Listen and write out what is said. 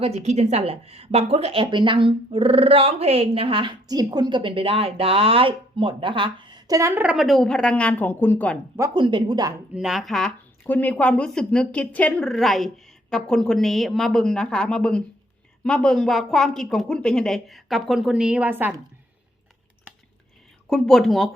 ก็จะคิดจังซั่นแหละ บางคนก็แอบไปนั่งร้องเพลงนะคะ จีบคุณก็เป็นไปได้ ได้หมดนะคะ ฉะนั้นเรามาดูพลังงานของคุณก่อนว่าคุณเป็นผู้ใดนะคะ คุณมีความรู้สึกนึกคิดเช่นไร กับคนคนนี้ มาเบิ่งนะคะ มาเบิ่ง มาเบิ่งว่าความคิดของคุณเป็นยังไงกับคนคนนี้ว่าซั่น คุณปวดหัว